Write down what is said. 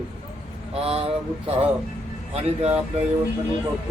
हा उत्साह आणि त्या आपल्या यवतमध्ये भरपूर.